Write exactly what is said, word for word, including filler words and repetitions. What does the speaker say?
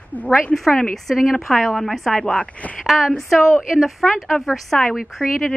Right in front of me, sitting in a pile on my sidewalk. Um, so in the front of Versailles, we've created